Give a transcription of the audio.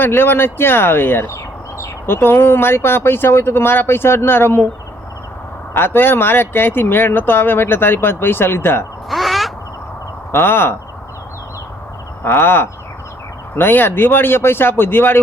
લેવાના ક્યાં આવે યાર? તો હું મારી પાસે પૈસા હોય તો મારા પૈસા જ ના રમું. આ તો યાર મારે ક્યાંયથી મેળ નતો આવે એમ એટલે તારી પાસે પૈસા લીધા. હા હા, નહીં યાર, દિવાળીએ પૈસા આપો, દિવાળી.